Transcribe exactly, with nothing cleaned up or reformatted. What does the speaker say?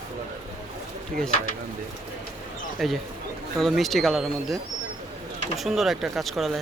ঠিক আছে। এই যে এটা হলো মিষ্টি কালারের মধ্যে খুব সুন্দর একটা কাজ করা।